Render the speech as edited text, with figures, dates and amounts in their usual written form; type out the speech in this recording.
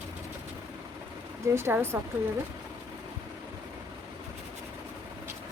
জিনিসটা আরও সফট হয়ে যাবে।